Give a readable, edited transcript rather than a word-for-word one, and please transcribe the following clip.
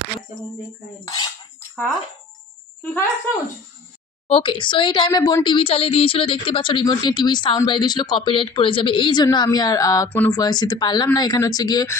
খা, তুই খা এক চামচ। ওকে, সো এই টাইমে বোন টিভি চালিয়ে দিয়েছিল, দেখতে পাচ্ছ রিমোট নিয়ে টিভির সাউন্ড বাড়িয়ে দিয়েছিল, কপিরাইট পড়ে যাবে, এই জন্য আমি আর কোনো ভয়েস দিতে পারলাম না। এখানে হচ্ছে গিয়ে।